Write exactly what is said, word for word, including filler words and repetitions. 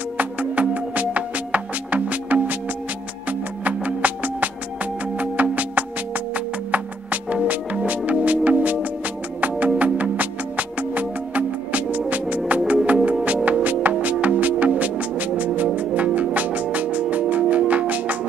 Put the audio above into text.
(no speech)